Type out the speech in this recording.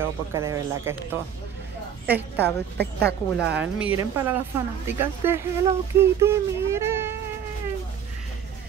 Porque de verdad que esto está espectacular. Miren, para las fanáticas de Hello Kitty, miren.